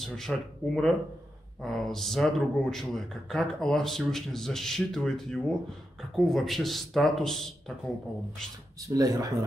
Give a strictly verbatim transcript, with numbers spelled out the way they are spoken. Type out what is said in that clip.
Совершать умра за другого человека. Как Аллах Всевышний засчитывает его, каков вообще статус такого паломничества?